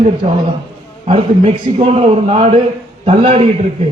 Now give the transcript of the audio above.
அவ்வளவுதான். அடுத்து மெக்சிகோன்ற ஒரு நாடு தள்ளாடிட்டு இருக்கு.